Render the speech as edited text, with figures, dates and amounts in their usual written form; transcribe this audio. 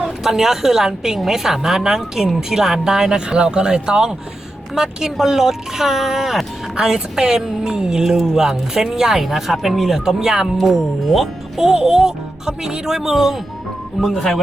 ตอนนี้คือร้านปิงไม่สามารถนั่งกินที่ร้านได้นะคะ เราก็เลยต้อง มากินบนรถค่ะ อันนี้จะเป็นหมี่เหลืองเส้นใหญ่นะคะ เป็นหมี่เหลืองต้มยำหมู อู้อู้เขามีนี่ด้วยมึง มึงกับใครวะ